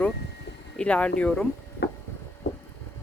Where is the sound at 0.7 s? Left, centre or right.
Left.